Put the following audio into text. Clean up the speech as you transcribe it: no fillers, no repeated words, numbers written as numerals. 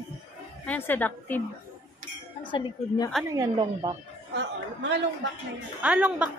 Ayan, seductive. Ano sa likod niya? Ano yan, long back? Oo, mga long back na yan. Ah, long back.